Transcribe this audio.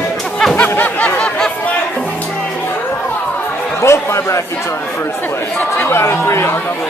Both my brackets are in first place. 2 out of 3 are number